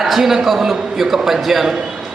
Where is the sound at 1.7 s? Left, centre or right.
Centre.